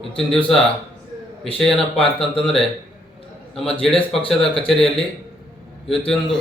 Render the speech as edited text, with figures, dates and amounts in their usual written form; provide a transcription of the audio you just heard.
ಇವತ್ತಿನ ದಿವಸ ವಿಷಯ ಏನಪ್ಪ ಅಂತಂತಂದರೆ, ನಮ್ಮ JDS ಪಕ್ಷದ ಕಚೇರಿಯಲ್ಲಿ ಇವತ್ತಿಂದು.